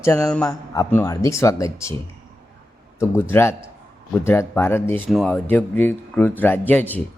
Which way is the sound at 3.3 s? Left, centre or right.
Centre.